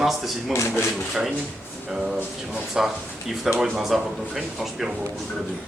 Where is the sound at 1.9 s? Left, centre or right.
Centre.